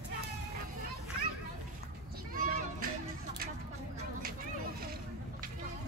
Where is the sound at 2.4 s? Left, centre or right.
Right.